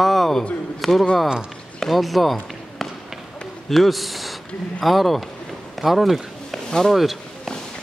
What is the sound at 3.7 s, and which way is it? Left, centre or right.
A man's voice, centre.